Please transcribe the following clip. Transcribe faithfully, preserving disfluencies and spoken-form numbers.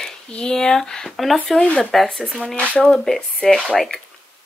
Yeah, I'm not feeling the best this morning. I feel a bit sick, like.